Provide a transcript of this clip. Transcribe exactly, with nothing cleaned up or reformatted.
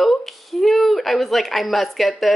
Cute. I was like, I must get this.